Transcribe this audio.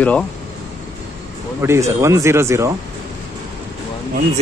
0 ಹೊಡಿ ಸರ್, 100 1.